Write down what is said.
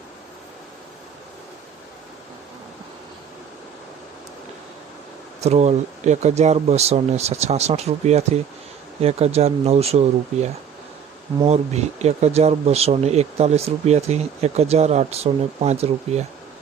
ધ્રોલ 1266 રૂપિયાથી 1900 રૂપિયા. મોરબી 1241 રૂપિયાથી 1805 રૂપિયા.